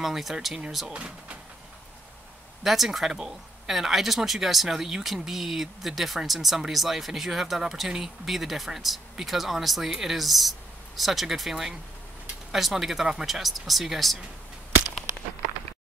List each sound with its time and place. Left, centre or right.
0.0 s speech: centre
0.8 s speech: centre
2.6 s speech: centre